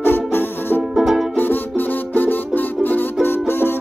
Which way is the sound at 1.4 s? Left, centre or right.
Left.